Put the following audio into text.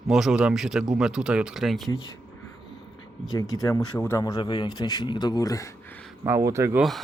Może uda mi się tę gumę tutaj odkręcić. I dzięki temu się uda może wyjąć ten silnik do góry. Mało tego.